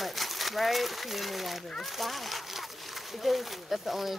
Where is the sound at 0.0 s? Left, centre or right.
Centre.